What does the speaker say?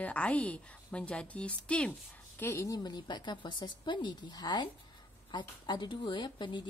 Air menjadi steam. Okey, ini melibatkan proses pendidihan. Ada dua ya, pendidihan.